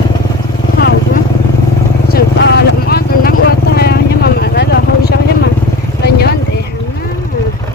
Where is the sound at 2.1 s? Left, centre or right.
Left.